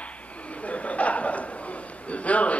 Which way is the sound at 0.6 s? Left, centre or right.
Left.